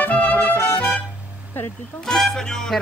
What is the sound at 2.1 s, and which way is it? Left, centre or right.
Speech, centre.